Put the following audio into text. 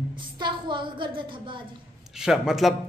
ستا خو هغه ګرده تباه دي. ښه، مطلب.